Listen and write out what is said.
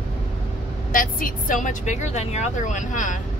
That seat's so much bigger than your other one, huh?